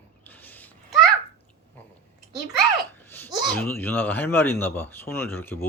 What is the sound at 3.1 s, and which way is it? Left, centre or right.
Speech, centre.